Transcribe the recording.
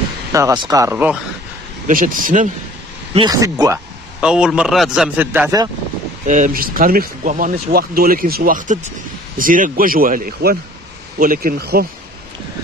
Ɣas qarrbeɣ bac ad tessnem mix teggwa. Awwel merra ad tẓam taddart-a. Mamec as-qqaren, mix teggwa, mani ṣewwaɣ-d, walakin ṣewwaɣ-d zi raggwaj waha, الإخوان. Walakin rexxu.